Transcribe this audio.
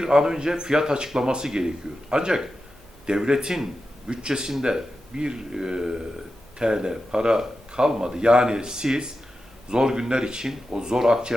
An önce fiyat açıklaması gerekiyor. Ancak devletin bütçesinde bir TL para kalmadı. Yani siz zor günler için o zor akciğer